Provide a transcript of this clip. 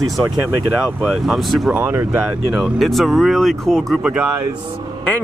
So I can't make it out, but I'm super honored that, you know, it's a really cool group of guys and